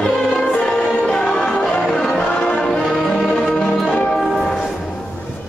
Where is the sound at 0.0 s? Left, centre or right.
Centre.